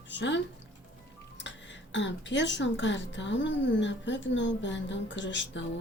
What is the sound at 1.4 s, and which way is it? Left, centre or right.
Speech, left.